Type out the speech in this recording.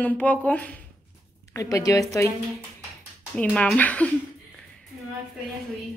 Un poco. Y pues yo estoy... Mi mamá. Mi mamá extraña a su hija.